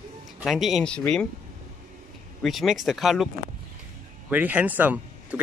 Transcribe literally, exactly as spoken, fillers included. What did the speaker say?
nineteen inch rim, which makes the car look very handsome.